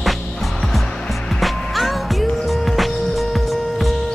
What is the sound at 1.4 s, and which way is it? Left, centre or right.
Music, centre.